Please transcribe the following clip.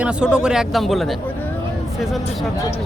ছোট করে একদম বলে দেন। 46 47।